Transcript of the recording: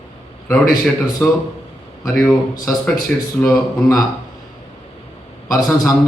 Rowdy sheeters మరియు suspect షీట్స్లో ఉన్న persons.